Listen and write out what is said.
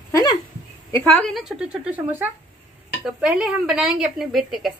है ना। ये खाओगे ना छोटे छोटे समोसा? तो पहले हम बनाएंगे अपने बेटे का।